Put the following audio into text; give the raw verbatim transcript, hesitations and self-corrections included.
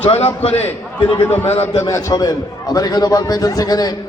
জয়লাভ করে তিনি কিন্তু man of the match হবেন। আবার এখানে বল পেয়েছেন সেখানে।